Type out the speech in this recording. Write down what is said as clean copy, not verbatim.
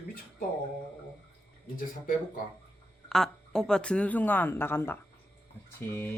미쳤다. 이제 살 빼볼까? 아, 오빠 드는 순간 나간다. 그렇지.